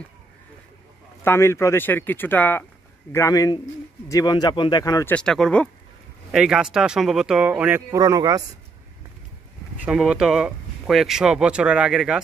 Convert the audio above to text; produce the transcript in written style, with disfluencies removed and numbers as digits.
তামিল প্রদেশের কিছুটা গ্রামীণ জীবনযাপন দেখানোর চেষ্টা করব। এই গাছটা সম্ভবত অনেক পুরনো গাছ, সম্ভবত কয়েকশো বছরের আগের গাছ।